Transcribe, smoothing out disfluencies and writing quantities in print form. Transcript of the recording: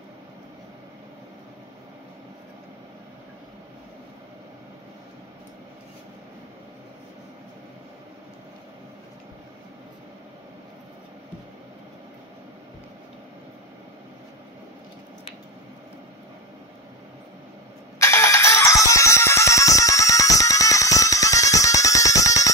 (no speech)